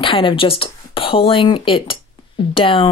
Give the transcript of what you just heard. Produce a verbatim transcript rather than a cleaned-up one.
kind of just pulling it down.